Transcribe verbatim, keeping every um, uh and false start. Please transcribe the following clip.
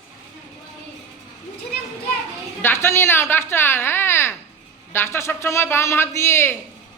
Duster নিয়ে নাও, duster. হ্যাঁ, duster সবসময় বাম হাত দিয়ে।